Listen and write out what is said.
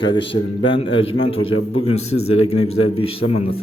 Kardeşlerim, ben Ercüment Hoca. Bugün sizlere yine güzel bir işlem anlatacağım.